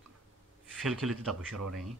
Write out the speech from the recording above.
Fail khele ti dabu shirone.